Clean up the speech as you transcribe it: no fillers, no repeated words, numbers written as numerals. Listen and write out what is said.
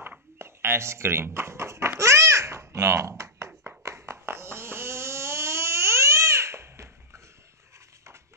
Ice cream. No.